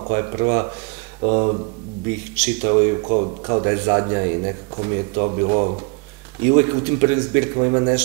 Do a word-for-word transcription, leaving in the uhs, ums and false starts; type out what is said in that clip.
Koja je prva, uh, bih čitao ju kao, kao da je zadnja i nekako mi je to bilo. I uvijek u tim prvim zbirkama ima nešto.